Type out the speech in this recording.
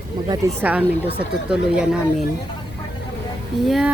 Maghatid sa amin doon sa tutuluyan namin. Yeah.